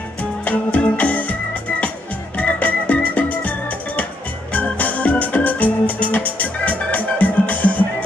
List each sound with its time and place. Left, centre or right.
0.2 s music: left
2.3 s music: left
4.5 s organ: left